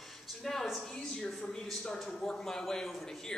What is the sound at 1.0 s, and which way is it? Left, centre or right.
Speech, centre.